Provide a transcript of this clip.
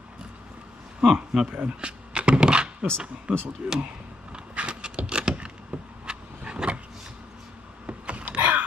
Huh, not bad. This'll do.